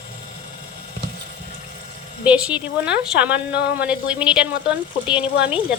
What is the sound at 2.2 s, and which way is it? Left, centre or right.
A woman's voice, centre.